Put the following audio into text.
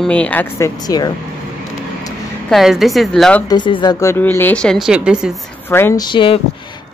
May accept here. Because this is love, this is a good relationship, this is friendship.